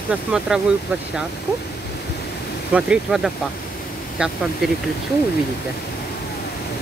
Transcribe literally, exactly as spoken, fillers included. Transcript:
На смотровую площадку смотреть водопад. Сейчас вам переключу, увидите.